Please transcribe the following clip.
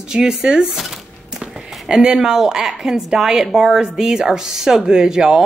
Juices. And then my little Atkins diet bars. These are so good, y'all.